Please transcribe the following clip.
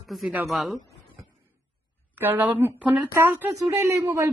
পারতেছি না বাল, কারণ আমার ফোনের চার্জটা চুড়াইলেই মোবাইল।